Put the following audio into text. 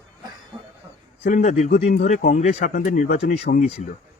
সেলিমদা, দীর্ঘদিন ধরে কংগ্রেস আপনাদের নির্বাচনী সঙ্গী ছিল।